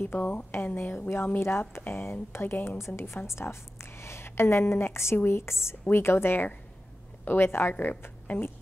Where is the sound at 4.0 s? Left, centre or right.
Left.